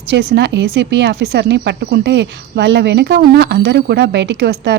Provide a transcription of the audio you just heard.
చేసిన ఏసీపీ ఆఫీసర్ని పట్టుకుంటే వాళ్ళ వెనుక ఉన్న అందరూ కూడా బయటికి వస్తారు.